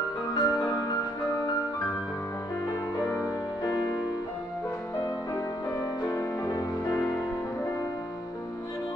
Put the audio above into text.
(no speech)